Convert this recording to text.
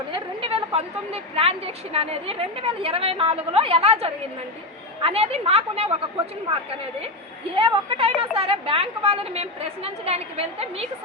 2019 transaction అనేది 2024లో ఎలా జరిగిందండి అనేది నాకునే ఒక క్వశ్చన్ మార్క్ అనేది. ఏ ఒక్కటైనా సరే బ్యాంక్ వాళ్ళని మేము ప్రశ్నించడానికి వెళ్తే మీకు.